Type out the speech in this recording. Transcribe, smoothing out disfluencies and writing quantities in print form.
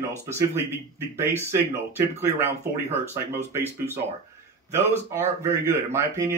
Specifically the bass signal, typically around 40 hertz, like most bass boosts are. Those aren't very good. In my opinion.